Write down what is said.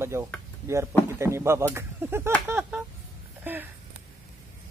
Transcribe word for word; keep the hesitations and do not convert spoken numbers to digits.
Bajau. Biarpun kita ini babag.